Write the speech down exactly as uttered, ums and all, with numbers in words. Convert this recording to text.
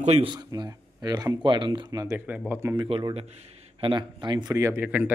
हमको यूज़ करना है, अगर हमको आयरन करना है। देख रहे हैं बहुत मम्मी को लोड है, है ना, टाइम फ्री अभी एक घंटा।